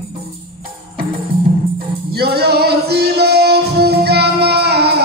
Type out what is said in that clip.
Nyoyo zilo fungama.